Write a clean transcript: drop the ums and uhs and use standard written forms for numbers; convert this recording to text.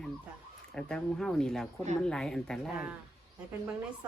จ้ะ เอาแต่หมู่เฮานี่ล่ะ คนมันหลายอันตราย จ้า ให้เพิ่นเบิ่งใน